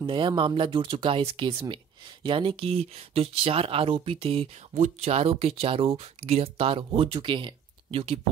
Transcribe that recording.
नया मामला जुड़ चुका है इस केस में, यानी कि जो चार आरोपी थे वो चारों के चारों गिरफ्तार हो चुके हैं, जो कि।